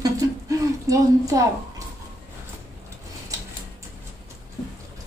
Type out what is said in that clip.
โดนแซ่บ